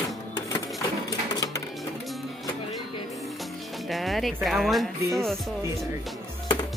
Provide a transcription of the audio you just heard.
誰か。 I want this, そうそう。 this or this.